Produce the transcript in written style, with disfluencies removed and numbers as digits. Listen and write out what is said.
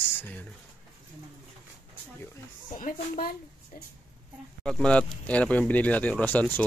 Ayan. Yun. May pambalot. At manat, ayan na po yung binili natin orasan. So,